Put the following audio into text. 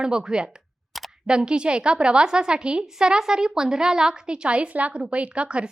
बघूयात. डंकीच्या एका प्रवासासाठी सरासरी 15 लाख ते 40 लाख रुपये इतका खर्च.